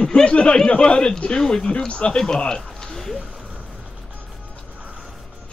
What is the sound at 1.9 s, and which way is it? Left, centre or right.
Speech, left.